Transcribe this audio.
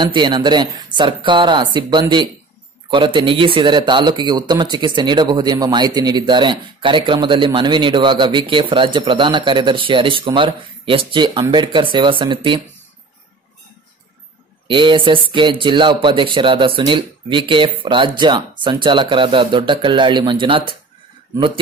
ವಿನಂತಿ ಏನೆಂದರೆ ಸರ್ಕಾರ ಸಿಬ್ಬಂದಿ ಕೊರತೆ ನೀಗಿಸಿದರೆ ತಾಲೂಕಿಗೆ ಉತ್ತಮ ಚಿಕಿತ್ಸೆ ನೀಡಬಹುದು ಎಂಬ ಮಾಹಿತಿ ನೀಡಿದ್ದಾರೆ. ಕಾರ್ಯಕ್ರಮದಲ್ಲಿ ಮನವಿ ನೀಡುವಾಗ ವಿಕೆಎಫ್ ರಾಜ್ಯ ಪ್ರಧಾನ ಕಾರ್ಯದರ್ಶಿ ಹರೀಶ್ ಕುಮಾರ್, ಎಸ್ಜಿ ಅಂಬೇಡ್ಕರ್ ಸೇವಾ ಸಮಿತಿ ಎಎಸ್ಎಸ್ಕೆ ಜಿಲ್ಲಾ ಉಪಾಧ್ಯಕ್ಷರಾದ ಸುನಿಲ್, ವಿಕೆಎಫ್ ರಾಜ್ಯ ಸಂಚಾಲಕರಾದ ದೊಡ್ಡಕಳ್ಳಹಳ್ಳಿ ಮಂಜುನಾಥ್, ನೃತ್ಯ.